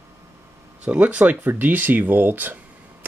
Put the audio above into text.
So it looks like for DC volts,